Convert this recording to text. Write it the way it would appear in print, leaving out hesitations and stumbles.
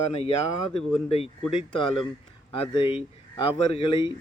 யாது ஒன்றை குடித்தாலும் அதை அவர்களை.